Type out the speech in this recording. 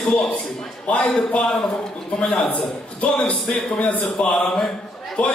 Хлопці, маєте парами помінятися. Хто не встиг помінятися парами, той